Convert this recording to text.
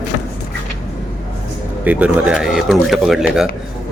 पेपरमध्ये आहे. हे पण उलटं पकडले का?